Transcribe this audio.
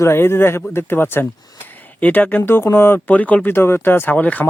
এই যে দেখতে পাচ্ছেন, এটা কিন্তু কোনো পরিকল্পিত একটা ছাগলের খামার।